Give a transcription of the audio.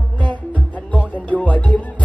แน่ท่านมองท่านอยู่ยิ้ม